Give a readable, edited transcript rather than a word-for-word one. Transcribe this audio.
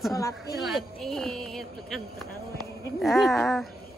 Sholat Id. Id, bukan tarawih. Dah.